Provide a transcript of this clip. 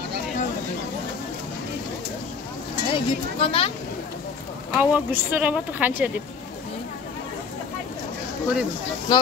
Ютубqa ma? Awa, gúrish sorap atır, qansha dep. Kóremiz.